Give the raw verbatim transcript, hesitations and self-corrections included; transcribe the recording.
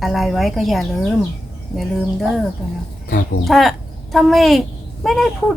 อะไรไว้ก็อย่าลืม อย่าลืมเด้อนะ ครับผม ถ้าถ้าไม่ไม่ได้พูด